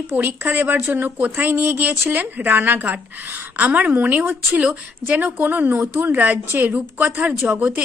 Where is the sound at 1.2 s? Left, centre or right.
Right.